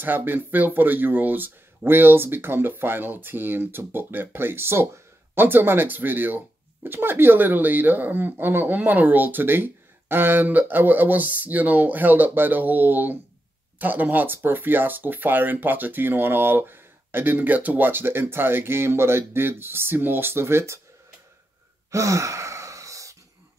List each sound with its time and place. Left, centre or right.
0.0 s speech: right
21.9 s sigh: right